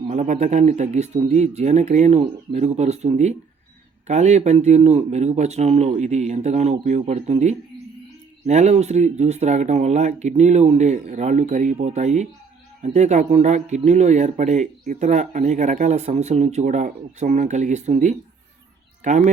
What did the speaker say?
మలబద్ధకాన్ని తగ్గిస్తుంది, జీర్ణక్రియను మెరుగుపరుస్తుంది, కాలేయ పనితీరును మెరుగుపరచడంలో ఇది ఎంతగానో ఉపయోగపడుతుంది. నేల ఉసిరి జ్యూస్ త్రాగటం వల్ల కిడ్నీలో ఉండే రాళ్ళు కరిగిపోతాయి. అంతేకాకుండా కిడ్నీలో ఏర్పడే ఇతర అనేక రకాల సమస్యల నుంచి కూడా ఉపశమనం కలిగిస్తుంది.